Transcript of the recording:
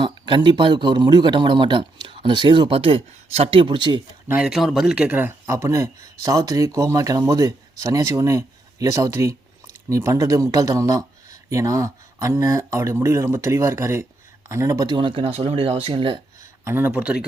கண்டிப்பாக அதுக்கு ஒரு முடிவு கட்ட விட மாட்டேன். அந்த சேதுவை பார்த்து சட்டையை பிடிச்சி நான் இதுக்கெல்லாம் ஒரு பதில் கேட்குறேன் அப்படின்னு சாவித்திரி கோபமாக கிளம்போது சன்னியாசி ஒன்று, இல்லை சாவித்திரி, நீ பண்ணுறது முட்டாள்தனம் தான். ஏன்னா அண்ணன் அவருடைய முடிவில் ரொம்ப தெளிவாக இருக்கார். அண்ணனை பற்றி உனக்கு நான் சொல்ல வேண்டியது அவசியம் இல்லை. அண்ணனை பொறுத்த வரைக்கும்.